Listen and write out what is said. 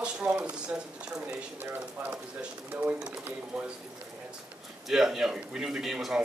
How strong was the sense of determination there on the final possession, knowing that the game was in your hands? Yeah, we knew the game was on.